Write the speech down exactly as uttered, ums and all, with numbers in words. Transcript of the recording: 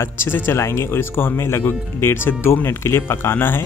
अच्छे से चलाएंगे और इसको हमें लगभग डेढ़ से दो मिनट के लिए पकाना है।